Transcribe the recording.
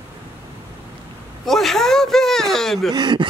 What happened?